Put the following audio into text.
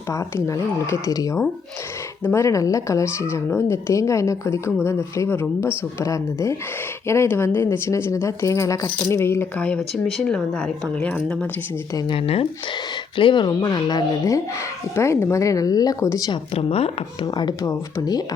பார்த்தீங்கனாலே உங்களுக்கே தெரியும். இந்த மாதிரி நல்லா கலர் சேஞ்ச் ஆகணும். இந்த தேங்காய் எண்ணெய் கொதிக்கும் போது அந்த ஃப்ளேவர் ரொம்ப சூப்பராக இருந்தது. ஏன்னா இது வந்து இந்த சின்ன சின்னதாக தேங்காயெல்லாம் கட் பண்ணி வெயிலில் காய வச்சு மிஷினில் வந்து அரைப்பாங்க இல்லையா, அந்த மாதிரி செஞ்ச தேங்காய் எண்ணெய் ஃப்ளேவர் ரொம்ப நல்லா இருந்தது. இப்போ இந்த மாதிரி நல்லா கொதித்த அப்புறமா அடுப்பை ஆஃப் பண்ணி.